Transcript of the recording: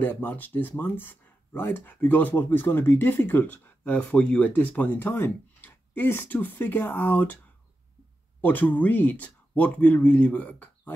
That much this month, right? Because what is going to be difficult for you at this point in time is to figure out or to read what will really work.